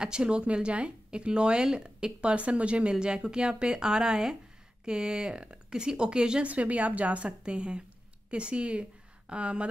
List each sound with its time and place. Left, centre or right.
0.0 s speech: centre
6.4 s speech: right